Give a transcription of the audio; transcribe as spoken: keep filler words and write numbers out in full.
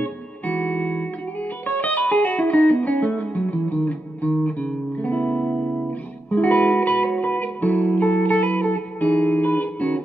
(no speech)